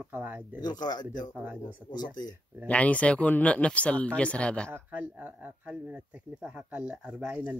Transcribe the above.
قواعد. بدون قواعد. بدون قواعد وسطية. وسطية. يعني سيكون نفس الجسر هذا. أقل من التكلفة، أقل 40.